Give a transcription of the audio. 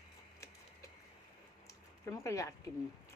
แล้วมันก็อยากกิน